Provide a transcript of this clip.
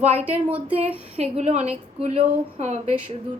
হোয়াইটের মধ্যে এগুলো অনেকগুলো বেশ দু।